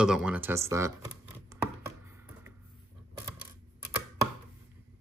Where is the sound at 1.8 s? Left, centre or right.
Centre.